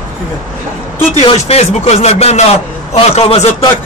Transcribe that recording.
Igen. Tuti, hogy Facebookoznak benne a alkalmazottak.